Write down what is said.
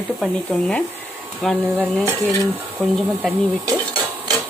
பண்ணிக்கோங்க. பாருங்க, கீழே கொஞ்சமாக தண்ணி விட்டு.